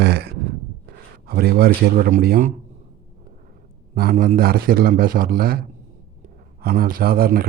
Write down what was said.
அவர் எவ்வாறு செயல்பட முடியும்? நான் வந்து அரசியலெலாம் பேச வரல. ஆனால் சாதாரண.